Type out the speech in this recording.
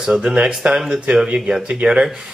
So the next time the two of you get together,